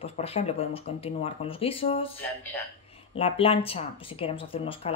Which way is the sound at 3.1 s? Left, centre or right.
Left.